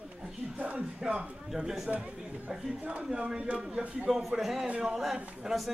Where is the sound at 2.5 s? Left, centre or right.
Centre.